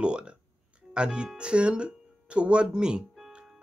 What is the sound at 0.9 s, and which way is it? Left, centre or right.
Speech, right.